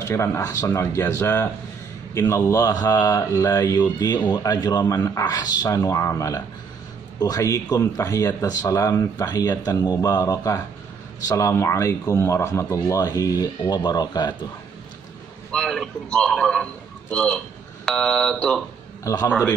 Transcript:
Khairan ahsanal jaza. Innallaha la yudhi'u ajra man ahsanu amala. Uhayyikum tahiyatas salam, tahiyatan mubarakah. Assalamualaikum warahmatullahi wabarakatuh. Waalaikumsalam. Alhamdulillah.